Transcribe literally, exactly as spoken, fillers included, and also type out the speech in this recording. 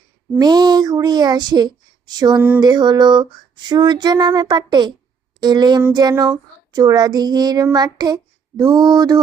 মেঘ উড়িয়ে আসে। সন্ধে হলো, সূর্য নামে পাটে, এলেম যেন চোরা দিঘির মাঠে। ধু ধু।